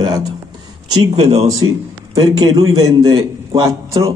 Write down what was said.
5 dosi perché lui vende 4.